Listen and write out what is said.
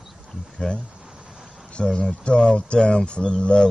Okay, so I'm going to dial down for the low.